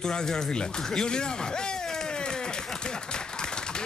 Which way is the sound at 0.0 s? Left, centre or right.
Left.